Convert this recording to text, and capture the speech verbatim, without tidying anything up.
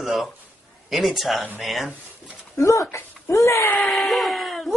Though. Anytime, man. Look! Lamb!